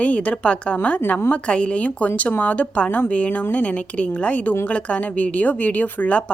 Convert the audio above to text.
எதிர்பார்க்காம நம்ம கையிலையும் கொஞ்சமாவது பணம் வேணும்னு நினைக்கிறீங்களா? இது உங்களுக்கான வீடியோ. வீடியோ ஃபுல்லாக.